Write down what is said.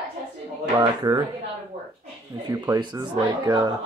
lacquer in a few places, like